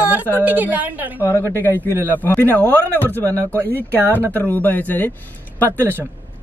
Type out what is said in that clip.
ഓറക്കുട്ടി കഴിക്കൂലല്ലോ. അപ്പൊ പിന്നെ ഓറിനെ കുറിച്ച് പറഞ്ഞാൽ ഈ കാറിന് എത്ര രൂപ വെച്ചാല് 10 ലക്ഷം.